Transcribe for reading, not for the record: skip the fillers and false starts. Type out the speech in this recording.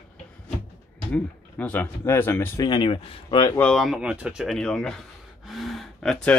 There's a mystery. Anyway, right, well, I'm not going to touch it any longer. But,